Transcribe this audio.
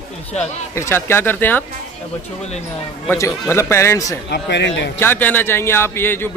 इरशाद। इरशाद, क्या करते हैं आप? बच्चों को लेना है। बच्चों मतलब पेरेंट्स हैं। आप पेरेंट हैं। क्या कहना चाहेंगे आप, ये जो?